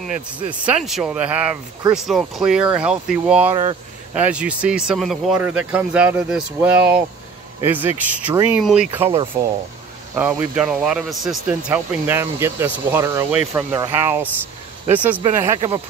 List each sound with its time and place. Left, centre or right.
0.7 s speech: centre
9.0 s speech: right
10.1 s speech: centre
15.2 s speech: centre